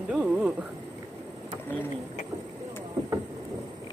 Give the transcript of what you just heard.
Do. Mini.